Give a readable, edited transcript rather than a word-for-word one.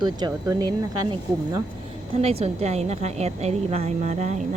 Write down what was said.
ตัวเจาะตัวเน้นนะคะในกลุ่มเนาะท่านใดสนใจนะคะ add ID ไลน์มาได้นะ